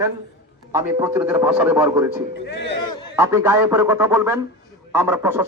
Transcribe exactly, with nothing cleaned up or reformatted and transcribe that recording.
আমি প্রতিরোধের ভাষা ব্যবহার করেছি। আপনি গায়ে পরে কথা বলবেন, আমরা প্রশাসন।